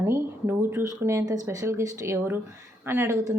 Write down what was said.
నువ్వు చూసుకునేంత special guest ఎవరు అని అడుగుతుంది.